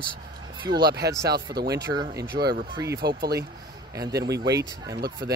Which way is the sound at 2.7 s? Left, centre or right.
Centre.